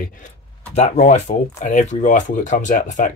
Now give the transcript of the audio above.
That rifle and every rifle that comes out the factory.